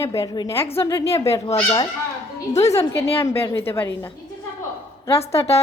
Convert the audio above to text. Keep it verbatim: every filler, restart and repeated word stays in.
বের হই না, একজনের নিয়ে বের হওয়া যায়, দুইজনকে নিয়ে আমি বের হইতে পারি না। রাস্তাটা।